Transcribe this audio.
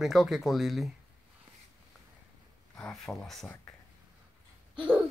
Brincar o que com Lili? Ah, fala saca.